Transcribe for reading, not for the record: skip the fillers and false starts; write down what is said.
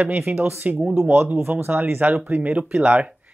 Bem-vindo ao segundo módulo, vamos analisar o primeiro pilar.